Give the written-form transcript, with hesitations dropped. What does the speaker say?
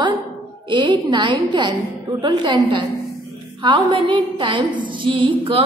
8, 9, 10, total 10 times. How many times G come?